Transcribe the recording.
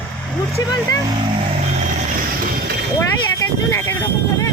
ঘুরছি বলতে ওরাই এক একজন এক এক রকমভাবে।